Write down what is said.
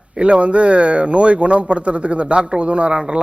இல்லை வந்து நோய் குணப்படுத்துறதுக்கு இந்த டாக்டர் உதவுனாரான்றலாம்.